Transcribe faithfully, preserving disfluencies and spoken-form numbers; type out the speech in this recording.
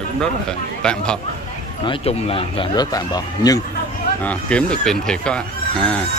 Cũng rất là tạm bợ, nói chung là là rất tạm bợ, nhưng à, kiếm được tiền thiệt các bạn. À.